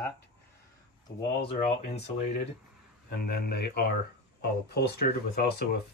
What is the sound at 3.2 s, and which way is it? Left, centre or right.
Speech, left.